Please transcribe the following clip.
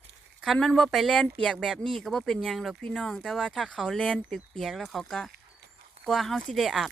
คันมันบ่ไปแล่นเปียกแบบนี้ก็บ่เป็นหยังดอกพี่น้อง แต่ว่าถ้าเขาแล่นเปียกๆแล้วเขาก็ กว่าเฮาสิได้อาบ